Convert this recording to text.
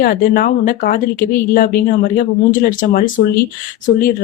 நான் உன்னை காதலிக்கவே இல்லை அப்படிங்கிற மாதிரி அவ மூஞ்சில அடிச்ச மாதிரி சொல்லிடுறா.